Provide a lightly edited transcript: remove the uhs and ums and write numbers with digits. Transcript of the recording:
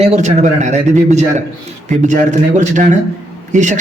കുറിച്ചാണ് പറയുന്നത്. അതായത് വ്യഭിചാരത്തിനെ കുറിച്ചിട്ടാണ് ഈ.